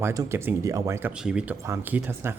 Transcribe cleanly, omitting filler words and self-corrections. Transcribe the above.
ไว้จงเก็บสิ่งดีๆเอาไว้กับชีวิตกับความคิดทัศน